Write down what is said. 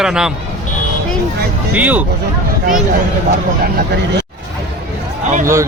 તારા નામ? પીયુ. આમ જોઈ.